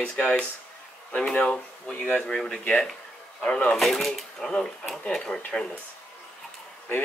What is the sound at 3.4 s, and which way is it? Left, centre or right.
Speech, centre.